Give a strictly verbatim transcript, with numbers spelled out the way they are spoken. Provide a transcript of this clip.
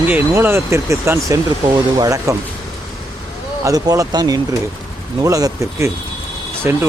இங்கே நூலகத்திற்குத்தான் சென்று போவது வழக்கம். அதுபோலத்தான் இன்று நூலகத்திற்கு சென்று.